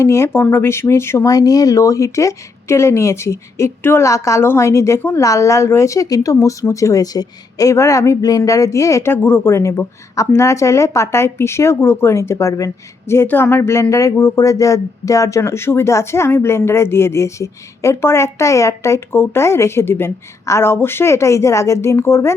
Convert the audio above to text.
নিয়ে 15-20 মিনিট সময় নিয়ে লো হিটে টেলে নিয়েছি। একটুও কালো হয়নি, দেখুন লাল লাল রয়েছে কিন্তু মুচমুচে হয়েছে। এইবার আমি ব্লেন্ডারে দিয়ে এটা গুঁড়ো করে নেব। আপনারা চাইলে পাটায় পিষেও গুঁড়ো করে নিতে পারবেন। যেহেতু আমার ব্লেন্ডারে গুঁড়ো করে দেওয়ার জন্য সুবিধা আছে, আমি ব্লেন্ডারে দিয়ে দিয়েছি। এরপর একটা এয়ারটাইট কৌটায় রেখে দিবেন। আর অবশ্যই এটা ঈদের আগের দিন করবেন।